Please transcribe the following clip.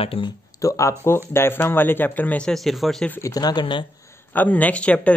Anatomy. तो आपको diaphragm वाले चैप्टर में से सिर्फ और सिर्फ इतना करना है। अब नेक्स्ट चैप्टर।